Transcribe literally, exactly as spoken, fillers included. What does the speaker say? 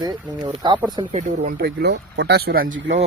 நீங்கள் ஒரு copper sulphate ஒரு ஒன்றரை கிலோ, பொட்டாஷ் ஒரு அஞ்சு கிலோ.